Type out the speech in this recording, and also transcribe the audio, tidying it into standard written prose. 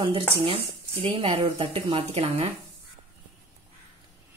வந்துருச்சுங்க. இதையும் வேற ஒரு தட்டுக்கு மாற்றிக்கலாங்க.